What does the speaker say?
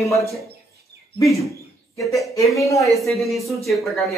છે. બીજું કે તે એમિનો એસિડની શું છે? એક પ્રકારની.